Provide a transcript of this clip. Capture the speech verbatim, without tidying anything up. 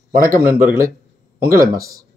வணக்கம் நண்பர்களே, உங்கள் எம்எஸ்.